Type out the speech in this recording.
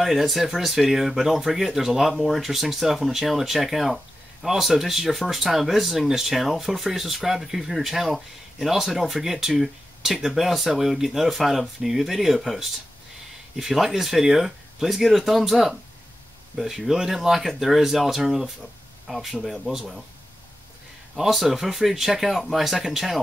Alright, that's it for this video, but don't forget there's a lot more interesting stuff on the channel to check out. Also, if this is your first time visiting this channel, feel free to subscribe to Keep Your channel, and also don't forget to tick the bell so that way you'll get notified of new video posts. If you like this video, please give it a thumbs up. But if you really didn't like it, there is the alternative option available as well. Also, feel free to check out my second channel.